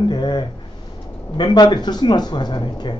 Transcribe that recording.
멤버들이 들쑥날쑥하잖아요. 이렇게.